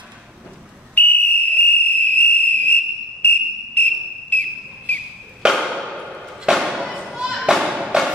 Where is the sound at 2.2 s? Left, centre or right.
Left.